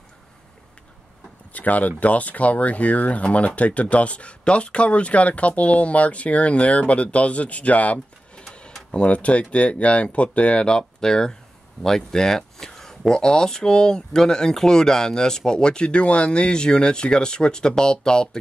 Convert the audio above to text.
It's got a dust cover here. I'm going to take the dust. Dust cover's got a couple little marks here and there, but it does its job. I'm going to take that guy and put that up there like that. We're also going to include on this, but what you do on these units, you got to switch the belt out to